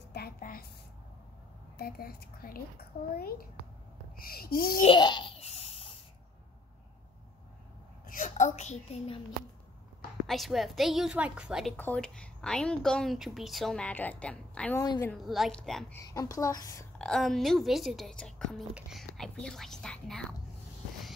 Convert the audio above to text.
Dada's credit card? Yes! Okay, then I'm in. I swear, if they use my credit card, I am going to be so mad at them. I won't even like them. And plus, new visitors are coming. I realize that now.